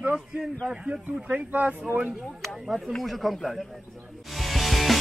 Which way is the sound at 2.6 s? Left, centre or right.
Centre.